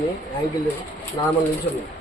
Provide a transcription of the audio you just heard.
Ankle normal నుంచి ఉన్నాయి.